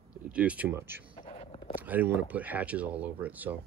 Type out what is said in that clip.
It was too much. I didn't want to put hatches all over it, so.